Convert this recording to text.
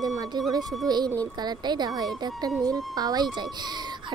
মাটির ঘরে শুধু এই নীল কালারটাই দেওয়া হয়, এটা একটা নীল পাওয়াই যায়।